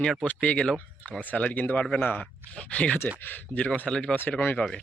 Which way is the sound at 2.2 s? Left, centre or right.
Centre.